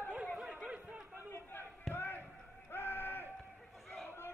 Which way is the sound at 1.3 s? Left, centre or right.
Left.